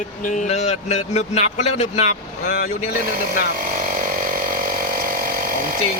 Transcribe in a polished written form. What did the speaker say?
เนิร์ดเนิร์ดหนึบหนับก็เรียกหนึบหนับยุคนี้เรียกหนึบหนับ ของจริง